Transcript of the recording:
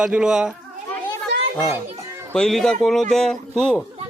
बाजूला व्हा. हा, पहिलीचा कोण होते तू?